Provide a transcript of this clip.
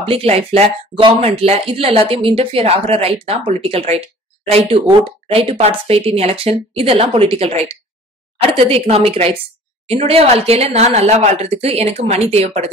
Public லைஃப்ல, கவர்மெண்ட்ல இதுல எல்லாத்தையும் இன்டர்ஃபியர் ஆகிற ரைட் தான் political right. Right to vote, right to participate in election, இதெல்லாம் பொலிட்டிக்கல் ரைட். அடுத்தது எக்கனாமிக் ரைட்ஸ். என்னுடைய வாழ்க்கையில நான் நல்லா வாழ்றதுக்கு எனக்கு மணி தேவைப்படுது.